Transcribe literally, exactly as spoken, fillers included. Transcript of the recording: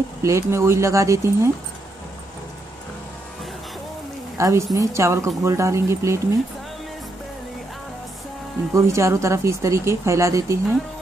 Plate में oil लगा देते हैं। अब इसमें चावल का घोल डालेंगे प्लेट में। इनको भी चारों तरफ इस तरीके फैला देते हैं।